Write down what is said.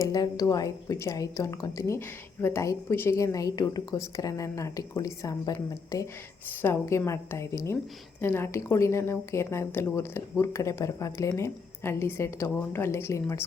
ಎಲ್ಲರದ್ದು ಆಯುಧ ಪೂಜೆ ಆಯಿತು ಅಂದ್ಕೊತೀನಿ. ಇವತ್ತು ಆಯುಧ ಪೂಜೆಗೆ ನೈಟ್ ಊಟಕ್ಕೋಸ್ಕರ ನಾನು ನಾಟಿ ಕೋಳಿ ಸಾಂಬಾರು ಮತ್ತು ಶಾವಿಗೆ ಮಾಡ್ತಾಯಿದ್ದೀನಿ. ನಾಟಿ ಕೋಳಿನ ನಾವು ಕೇರ್ನಗರದಲ್ಲಿ ಊರ ಕಡೆ ಬರುವಾಗಲೇ ಹಳ್ಳಿ ಸೈಡ್ ತೊಗೊಂಡು ಅಲ್ಲೇ ಕ್ಲೀನ್.